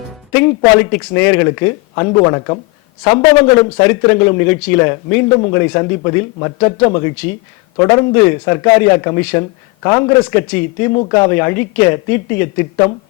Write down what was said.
Think politics நேயர்களுக்கு அன்பு வணக்கம். சம்பவங்களும் சரித்திரங்களும் நிகழ்ச்சியில மீண்டும் உங்களை சந்திப்பதில் மற்றற்ற மகிழ்ச்சி. தொடர்ந்து சர்க்காரியா கமிஷன், காங்கிரஸ் கட்சி திமுகவை அழிக்க தீட்டிய திட்டம்,